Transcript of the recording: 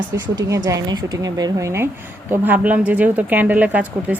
আজকে শুটিংয়ে যাই নাই, শুটিংয়ে বের হই নাই। তো ভাবলাম যে যেহেতু ক্যান্ডেলের কাজ করতেছি।